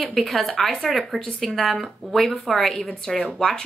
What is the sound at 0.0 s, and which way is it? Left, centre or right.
Speech, centre.